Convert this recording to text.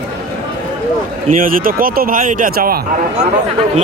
নিয়োজিত। কত ভাই এটা চাওয়া?